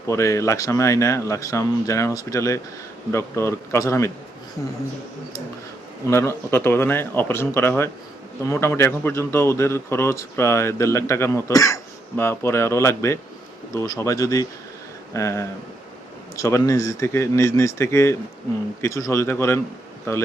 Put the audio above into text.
পরে লাকসামে আইনা লাকসাম জেনারেল হসপিটালে ডক্টর কাউসার হামিদ ওনার তত্ত্বাবধানে অপারেশন করা হয়। তো মোটামুটি এখন পর্যন্ত ওদের খরচ প্রায় 1.5 লাখ টাকার মতো, বা পরে আরও লাগবে। তো সবাই যদি সবার নিজ নিজ থেকে কিছু সহযোগিতা করেন তাহলে।